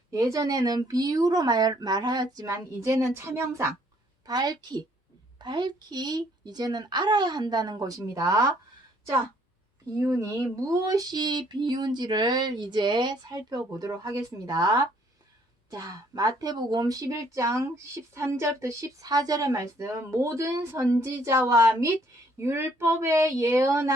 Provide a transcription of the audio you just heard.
예전에는 비유로 말하였지만 이제는 차명상, 밝히 이제는 알아야 한다는 것입니다. 자, 비유니 무엇이 비유인지를 이제 살펴보도록 하겠습니다. 자, 마태복음 11장 13절부터 14절의 말씀, 모든 선지자와 및 율법에 예언한